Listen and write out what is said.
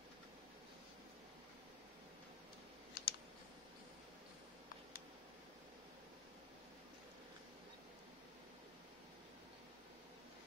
(no speech)